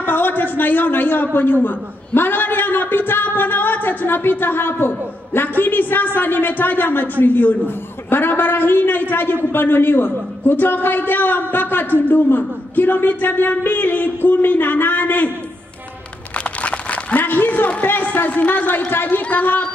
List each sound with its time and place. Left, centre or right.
0.0 s a man's voice: left
16.4 s a sound: left
17.8 s a woman's voice: left